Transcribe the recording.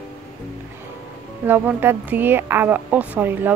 লবণটা দিয়ে আবার, ও সরি,